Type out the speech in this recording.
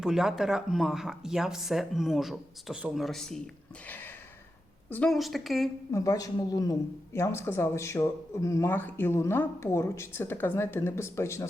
Маніпулятора мага. Я все можу стосовно Росії. Знову ж таки, ми бачимо Луну. Я вам сказала, що маг і Луна поруч — це така, знаєте, небезпечна.